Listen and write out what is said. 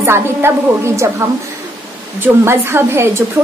आज़ादी तब होगी जब हम जो मजहब है, जो।